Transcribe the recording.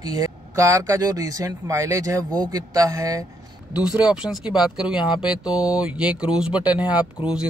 की है, कार का जो रिसेंट माइलेज है वो कितना है। दूसरे ऑप्शंस की बात करूँ यहाँ पे तो ये क्रूज़ बटन है, आप क्रूज़।